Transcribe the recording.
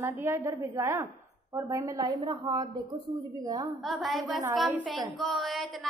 दिया इधर भिजवाया और भाई मैं लाई, मेरा हाथ देखो सूज भी गया। ओ भाई बस कम फेंको इतना।